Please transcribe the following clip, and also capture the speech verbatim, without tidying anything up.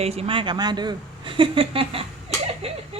สิมากับมาเด้อ